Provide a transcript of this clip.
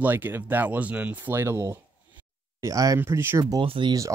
Like it if that was an inflatable. I'm pretty sure both of these